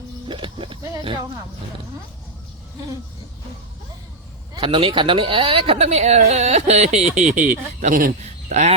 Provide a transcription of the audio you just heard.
ไม่ให้เจ้าหำ ขันตรงนี้ขันตรงนี้เอ้ยขันตรงนี้เอ้ยต้อง